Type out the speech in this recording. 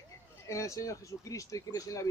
En el Señor Jesucristo y crees en la